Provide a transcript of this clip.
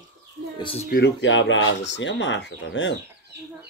Esses peru que abrem a asa assim é macho, tá vendo?